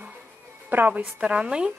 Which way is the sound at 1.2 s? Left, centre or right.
Centre.